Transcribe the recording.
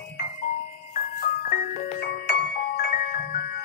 (no speech)